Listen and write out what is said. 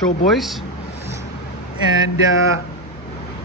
Boys. And